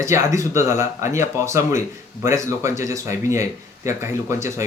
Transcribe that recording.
त्याच्या आधीसुद्धा झाला आणि या पावसामुळे बऱ्याच लोकांच्या ज्या सोयाबीनी आहे त्या काही लोकांच्या सोयाबीन.